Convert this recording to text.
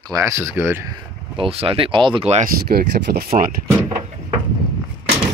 Glass is good. Both sides. I think all the glass is good except for the front.